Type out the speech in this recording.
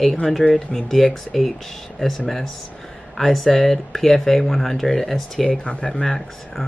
800, I mean DXH, SMS. I said PFA 100, STA Compact Max.